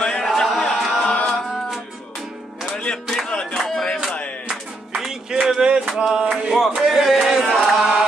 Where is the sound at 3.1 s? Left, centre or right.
Centre.